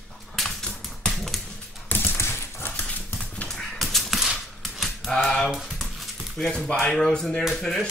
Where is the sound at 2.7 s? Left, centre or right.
Left.